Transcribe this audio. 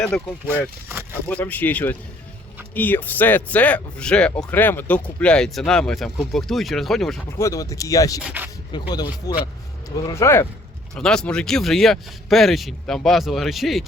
Недокомплект, або там ще щось. І все це вже окремо докупляється нами, там комплектуючи, розходимо, що приходить такі ящики, приходить от фура, вигружає. У нас, мужиків, вже є перечень там базових речей, які